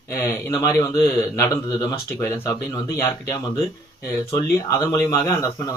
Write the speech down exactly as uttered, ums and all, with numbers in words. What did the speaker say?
இந்த மாதிரி வந்து நடந்தது டொமஸ்டிக் வயலன்ஸ் அப்படின்னு வந்து யார்கிட்டயாவது வந்து சொல்லி அதன் மூலியமாக அந்த ஹஸ்பண்டை.